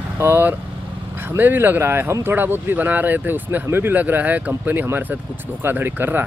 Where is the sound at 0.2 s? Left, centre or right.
Right.